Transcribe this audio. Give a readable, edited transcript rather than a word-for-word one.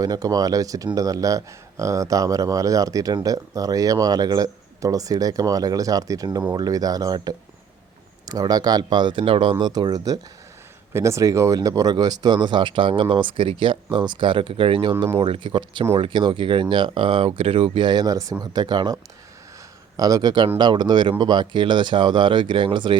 മാല വെച്ചിട്ടുണ്ട്. നല്ല താമരമാല ചാർത്തിയിട്ടുണ്ട്. നിറയെ മാലകൾ, തുളസിയുടെയൊക്കെ മാലകൾ ചാർത്തിയിട്ടുണ്ട് മുകളിൽ വിധാനമായിട്ട്. അവിടെ ആ കാൽപാദത്തിന്റെ അവിടെ വന്ന് തൊഴുത് പിന്നെ ശ്രീകോവിലിന്റെ പുറകുവശത്ത് വന്ന് സാഷ്ടാംഗം നമസ്കരിക്കുക. നമസ്കാരമൊക്കെ കഴിഞ്ഞ് ഒന്ന് മുകളിലേക്ക്, കുറച്ച് മുകളിലേക്ക് നോക്കിക്കഴിഞ്ഞാൽ ആ ഉഗ്രരൂപിയായ നരസിംഹത്തെ കാണാം. അതൊക്കെ കണ്ട് അവിടുന്ന് വരുമ്പോൾ ബാക്കിയുള്ള ദശാവതാര വിഗ്രഹങ്ങൾ ശ്രീ.